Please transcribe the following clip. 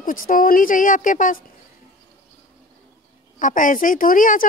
कुछ तो होनी चाहिए आपके पास। आप ऐसे ही थोड़ी आ जाओ।